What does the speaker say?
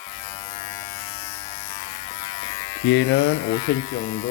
뒤에는 5cm 정도.